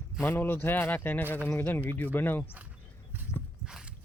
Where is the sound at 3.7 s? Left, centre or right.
Centre.